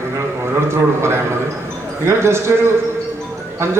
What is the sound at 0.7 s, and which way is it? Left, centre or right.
A man's voice, right.